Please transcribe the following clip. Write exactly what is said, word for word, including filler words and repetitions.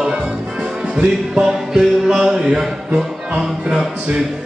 Ryba byla jako antracit.